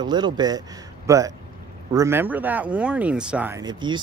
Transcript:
A little bit, but remember that warning sign. If you